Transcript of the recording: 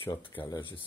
Ciotka leży.